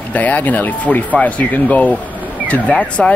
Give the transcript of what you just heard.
Diagonally 45, so you can go to that side.